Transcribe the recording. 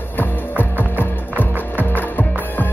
(no speech)